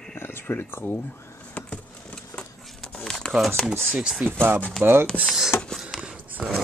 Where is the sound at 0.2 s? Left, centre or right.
Left.